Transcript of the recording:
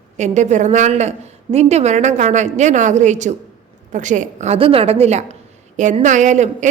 എന്റെ പിറന്നാളിന് നിന്റെ മരണം കാണാൻ ഞാൻ ആഗ്രഹിച്ചു, പക്ഷേ അത് നടന്നില്ല. എന്നായാലും.